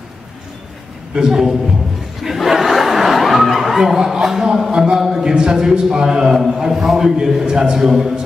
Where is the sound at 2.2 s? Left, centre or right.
Centre.